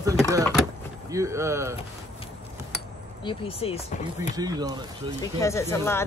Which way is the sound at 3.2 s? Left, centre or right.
Centre.